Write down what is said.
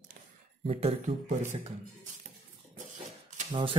Meter cube per second. Now.